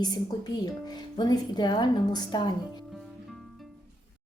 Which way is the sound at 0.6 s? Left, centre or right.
Centre.